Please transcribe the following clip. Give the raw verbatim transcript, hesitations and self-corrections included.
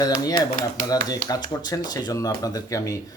জানিয়ে এবং আপনারা যে কাজ করছেন সেই জন্য আপনাদেরকে আমি।